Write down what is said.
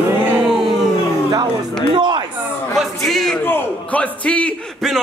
That was nice. Cause T been on.